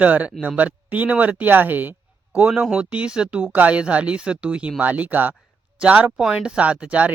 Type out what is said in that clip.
तर नंबर 3वरती आहे कोण होतीस तू काय झालीस तू ही मालिका 4.7च्या.